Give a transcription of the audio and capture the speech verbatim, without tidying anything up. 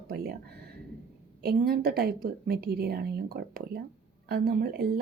കുഴപ്പമില്ല, എങ്ങനത്തെ type material ആണെങ്കിലും കുഴപ്പമില്ല. അത് നമ്മൾ എല്ലാ.